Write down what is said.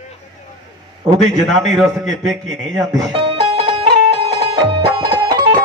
اوہدی زنانی رس کے پیکی نہیں جاندی۔